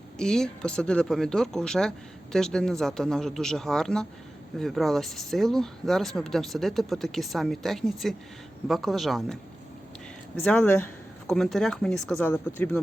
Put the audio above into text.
І посадили помідорку вже тиждень назад. Вона вже дуже гарна, вібралася в силу. Зараз ми будемо садити по такій самій техніці баклажани. Взяли, в коментарях мені сказали, потрібно.